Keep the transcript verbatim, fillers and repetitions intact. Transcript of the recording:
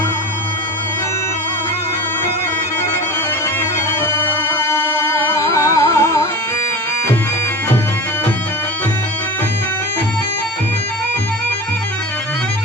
(no speech)